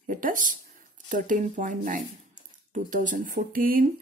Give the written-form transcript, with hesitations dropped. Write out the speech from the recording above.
It is 13.9. 2014.